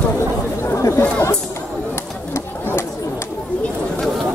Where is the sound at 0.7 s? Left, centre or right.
Left.